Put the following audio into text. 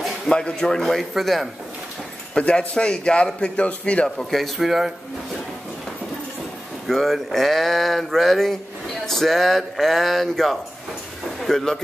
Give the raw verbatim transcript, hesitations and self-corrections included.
Michael Jordan, wait for them. But that's how you gotta pick those feet up, okay, sweetheart? Good, and ready, set, and go. Good, look.